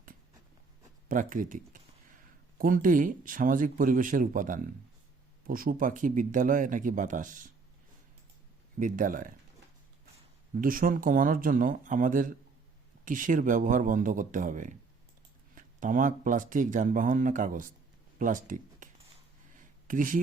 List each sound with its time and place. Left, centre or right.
1.0 s speech: right
8.8 s speech: right
10.5 s speech: right
19.5 s a sound: right